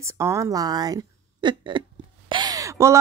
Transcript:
Online. Well,